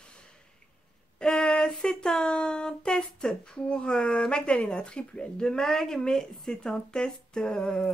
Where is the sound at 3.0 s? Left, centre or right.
Centre.